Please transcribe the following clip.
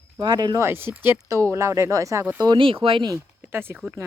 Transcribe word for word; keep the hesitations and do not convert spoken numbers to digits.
ว่าได้ร้อยสิบเจ็ดโตเราได้ร้อยซากว่าโตนี่ควายนี่เป็นตาสิคุดง